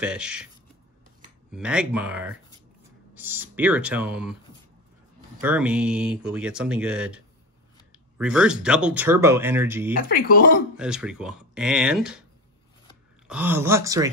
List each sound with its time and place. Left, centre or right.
0.0 s speech: centre
1.5 s speech: centre
5.4 s speech: centre
8.2 s speech: centre
10.3 s speech: left
10.8 s speech: centre
13.3 s speech: centre